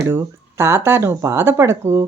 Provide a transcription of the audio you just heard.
తాత, నువ్వు బాధపడకు.